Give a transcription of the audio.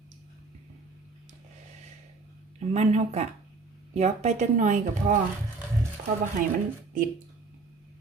น้ำมันเฮากะ หยอดไปจักหน่อยก็พอ พอบ่ให้มันติด